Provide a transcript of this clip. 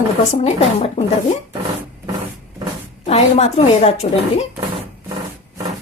అందుకోసమనే టైం పట్టుకుంటుంది. ఆయిల్ మాత్రం వేయరాదు చూడండి.